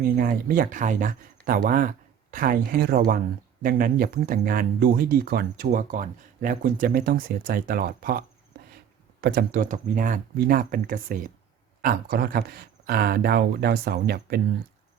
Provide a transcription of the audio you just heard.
ง่ายๆ ไม่อยากทายนะ แต่ว่าทายให้ระวัง ดังนั้นอย่าเพิ่งแต่งงานดูให้ดีก่อนชัวร์ก่อน แล้วคุณจะไม่ต้องเสียใจตลอดเพราะ ประจำตัวตกวินาศวินาศเป็นเกษตรขอโทษครับ ดาวเสาร์เนี่ยเป็น